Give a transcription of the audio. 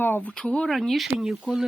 Чого раніше ніколи.